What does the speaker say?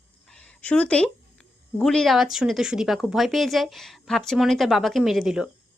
শুরুতেই গুলির আওয়াজ শুনে তো সুদীপা খুব ভয় পেয়ে যায়, ভাবছে মনে হয় তার বাবাকে মেরে দিল।